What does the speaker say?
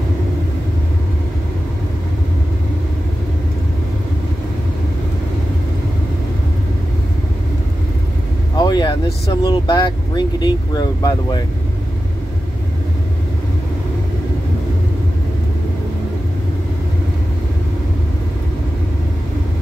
Oh yeah, and this is some little back rinky-dink road, by the way.